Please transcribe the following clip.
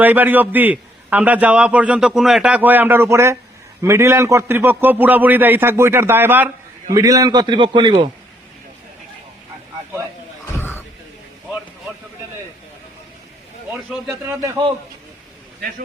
বাড়ি অবধি আমরা যাওয়া পর্যন্ত কোনো অ্যাটাক হয় আমরার উপরে, মিডিল্যান্ড কর্তৃপক্ষ পুরোপুরি দায়ী থাকবো। এটার দায়ভার মিডিল্যান্ড কর্তৃপক্ষ নিব। ওর সব যাত্রা দেখো।